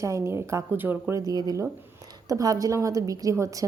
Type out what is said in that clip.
চাইনি, ওই কাকু জোর করে দিয়ে দিল। তো ভাবছিলাম হয়তো বিক্রি হচ্ছে।